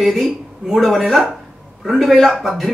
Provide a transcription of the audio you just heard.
తేదీ 3వ నెల 2018.